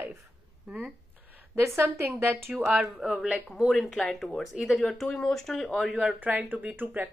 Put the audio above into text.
There's something that you are like more inclined towards. Either you are too emotional or you are trying to be too practical.